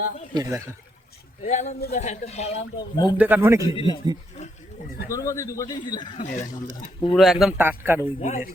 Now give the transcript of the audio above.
এই দেখো। মুখ দিয়ে কাটবো নাকি? এই দেখো বন্ধুরা, পুরো একদম টাটকা রুই বিলের।